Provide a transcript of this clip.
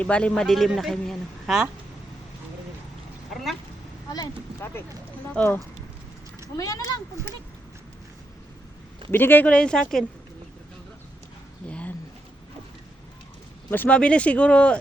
Bali madilim na kami ano. Ha? Aron na? Alin? Sabi. Oh. Umaya na lang, pagbalik. Binigay ko na yun sa akin. Yan. Mas mabilis siguro.